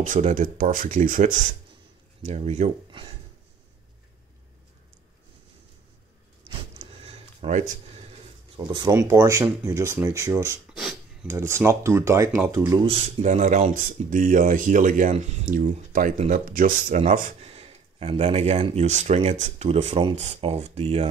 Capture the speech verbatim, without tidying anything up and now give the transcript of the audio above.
So that it perfectly fits. There we go. All right, so the front portion, you just make sure that it's not too tight, not too loose. Then around the uh, heel again, you tighten up just enough. And then again, you string it to the front of the uh,